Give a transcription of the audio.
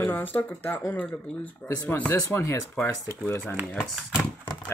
No, I'm stuck with that one or the Blues Brothers. This one has plastic wheels on the X.